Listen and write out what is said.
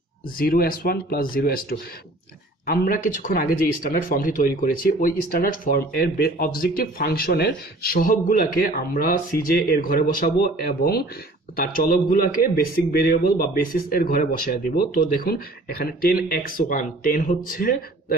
0 S1 plus 0 S2। আমরা কিছুক্ষণ আগে যে স্ট্যান্ডার্ড ফর্মটি তৈরি করেছি, ওই স্ট্যান্ডার্ড ফর্ম এর অবজেক্টিভ ফাংশনের সহগগুলোকে আমরা সিজে এর ঘরে বসাবো এবং তার চলকগুলোকে বেসিক ভেরিয়েবল বা বেসিস এর ঘরে বসায় দিব। তো দেখুন, এখানে 10 x1, 10 হচ্ছে